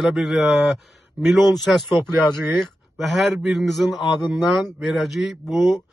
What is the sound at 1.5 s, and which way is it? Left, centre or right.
A man's voice, centre.